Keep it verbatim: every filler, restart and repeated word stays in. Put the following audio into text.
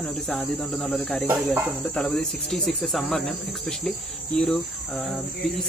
ഒരു സാധ്യത ഉണ്ടെന്നുള്ളൊരു കാര്യങ്ങൾ കേൾക്കുന്നുണ്ട്. ദളപതി സിക്സ്റ്റി സിക്സ് സമ്മറിനും എക്സ്പെഷ്യലി ഈ ഒരു.